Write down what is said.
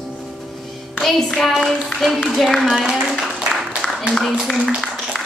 Thanks, guys. Thank you, Jeremiah and Jason.